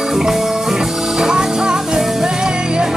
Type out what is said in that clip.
My time is.